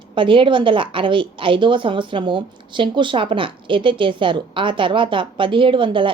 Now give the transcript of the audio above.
1765వ సంవత్సరము శంకుస్థాపన అయితే చేశారు. ఆ తర్వాత 1700.